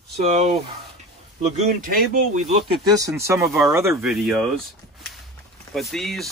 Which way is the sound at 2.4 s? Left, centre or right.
Centre.